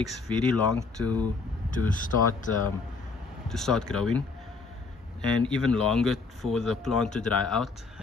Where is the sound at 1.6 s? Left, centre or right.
Left.